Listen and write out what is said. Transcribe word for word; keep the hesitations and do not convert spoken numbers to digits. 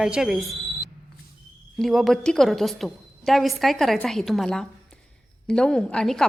वेळेस दिवाबत्ती करत असतो, त्यावेळेस काय करायचं आहे तुम्हाला? लवंग आणि कापूर.